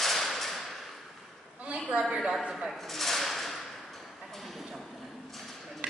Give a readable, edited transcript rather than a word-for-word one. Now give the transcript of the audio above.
Only grab your dog if I can. I don't need to jump in.